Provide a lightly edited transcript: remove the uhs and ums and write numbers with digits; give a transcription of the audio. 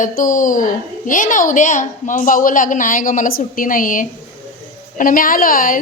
तू ये ना उद्या. मग भाऊ बोलला, अगं नाही गं, मला सुट्टी नाही आहे, पण मी आलो आहे.